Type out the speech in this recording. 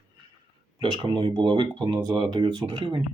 Пляшка мною була викуплена за 900 гривень.